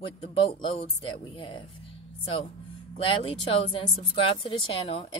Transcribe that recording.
With the boatloads that we have. So, Gladly Chosen, subscribe to the channel. And